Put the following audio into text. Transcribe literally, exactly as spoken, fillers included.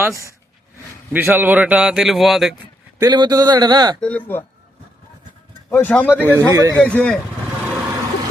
মাছ বিশাল বড় একটা তেলেপোয়া। দেখ, তেলেপোয়া তো দাদা এটা না? তেলেপুয়া। ওই সাংবাদিক সাংবাদিক আইছে।